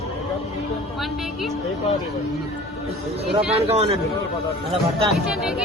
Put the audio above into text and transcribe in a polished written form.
One take it. సురపానకం అన్నట్టు అలా పడతాను.